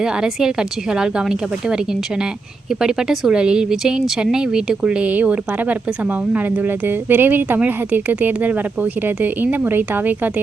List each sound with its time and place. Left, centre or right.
0.0 s speech: centre
2.8 s speech: centre; by 10.4 s right